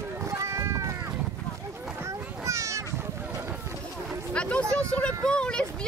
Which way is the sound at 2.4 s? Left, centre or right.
Right.